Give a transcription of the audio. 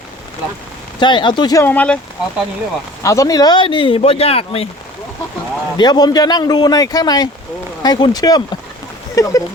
ใช่ เอาตู้เชื่อมออกมาเลย เอาตอนนี้เลยวะ เอาตอนนี้เลยนี่บ่ยากนี่ เดี๋ยวผมจะนั่งดูในข้างใน ให้คุณเชื่อม เชื่อมผม